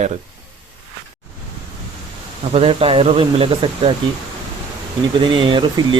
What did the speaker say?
അപ്പോൾ അതേ ടയർ റിമ്മിലൊക്കെ സെറ്റാക്കി. ഇനിയിപ്പോൾ ഇതിന് എയർ ഫില്ല്.